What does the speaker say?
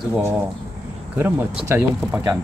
가지고 그럼 뭐 진짜 용돈밖에 안.